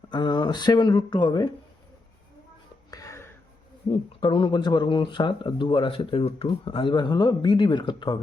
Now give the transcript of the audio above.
7 √2 হবে, কারণ 49 বর্গমূল 7 আর দুবার আছে, তাই √2। আর এবার হলো বিডি বের করতে হবে।